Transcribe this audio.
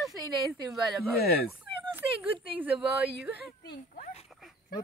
Saying anything bad about you. Yes. We even saying good things about you. I think what? No.